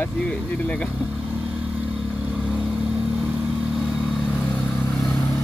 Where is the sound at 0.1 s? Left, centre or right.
Centre.